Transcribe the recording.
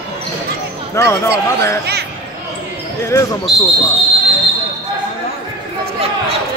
No, my bad. Yeah, it is almost 2 o'clock.